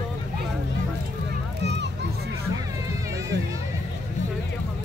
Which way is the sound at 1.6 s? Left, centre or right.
Right.